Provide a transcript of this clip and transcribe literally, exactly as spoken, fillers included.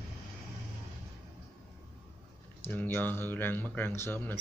Nhưng do hư răng, mất răng sớm nên.